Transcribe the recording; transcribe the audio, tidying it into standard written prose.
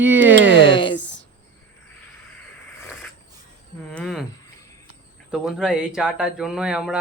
তো বন্ধুরা, এই চাটার জন্যই আমরা